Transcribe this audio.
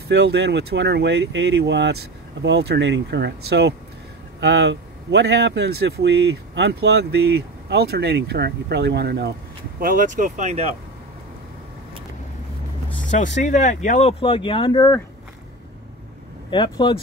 Filled in with 280 watts of alternating current. So what happens if we unplug the alternating current? You probably want to know. Well, let's go find out. So see that yellow plug yonder? That plugs